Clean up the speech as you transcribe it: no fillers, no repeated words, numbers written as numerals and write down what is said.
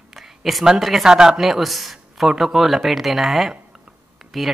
इस मंत्र के साथ आपने उस फोटो को लपेट देना है। पीरियड।